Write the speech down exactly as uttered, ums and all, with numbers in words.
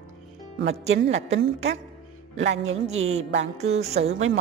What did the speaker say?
mà chính là tính cách, là những gì bạn cư xử với mọi.